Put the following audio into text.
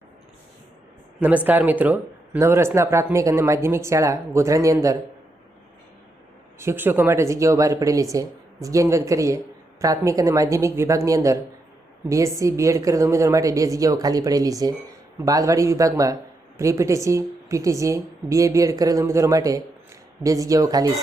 નમસ્કાર મિત્રો, નવરચના પ્રાથમિક અને માધ્યમિક શાળા ગોધરાની અંદર શિક્ષકો માટે જગ્યાઓ બહાર પડેલી છે. જગ્યાની વાત કરીએ, પ્રાથમિક અને માધ્યમિક વિભાગની અંદર BSc B Ed કરેલ ઉમેદવાર માટે બે જગ્યાઓ ખાલી પડેલી છે. બાલવાડી વિભાગમાં pre PTC, PTC, BA BEd કરેલ ઉમેદવારો માટે બે જગ્યાઓ ખાલી છે.